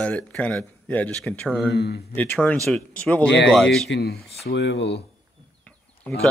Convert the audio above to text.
That it kind of, yeah, just can turn. It turns so it swivels and glides. You can swivel. Okay.